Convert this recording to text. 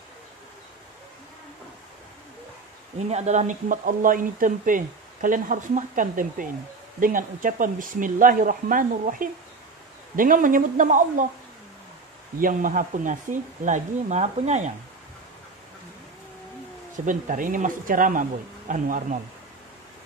Ini adalah nikmat Allah, ini tempe. Kalian harus makan tempe ini dengan ucapan Bismillahirrahmanirrahim, dengan menyebut nama Allah yang Maha Pengasih lagi Maha Penyayang. Sebentar, ini masih ceramah, boy. Anu Arnold.